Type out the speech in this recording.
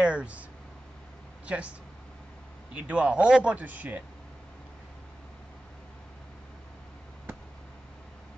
Just, you can do a whole bunch of shit.